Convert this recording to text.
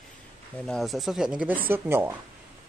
Nên là sẽ xuất hiện những cái vết xước nhỏ.